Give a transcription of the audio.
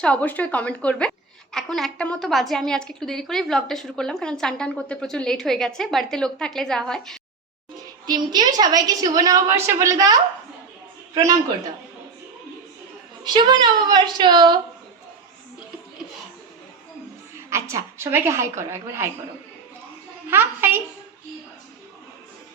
অবশ্যই কমেন্ট করবে। এখন একটা মতো বাজে, আমি আজকে একটু দেরি করেই ব্লগটা শুরু করলাম, কারণ চান টান করতে প্রচুর লেট হয়ে গেছে, বাড়িতে লোক থাকলে যা হয়। টিম টিম সবাইকে শুভ নববর্ষ বলে দাও, প্রণাম করে দাও, শুভ নববর্ষ। আচ্ছা সবাইকে হাই করো, একবার হাই করো, হাই।